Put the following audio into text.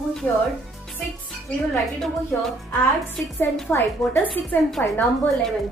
Over here 6, we will write it over here. Add 6 and 5. What is 6 and 5? Number 11.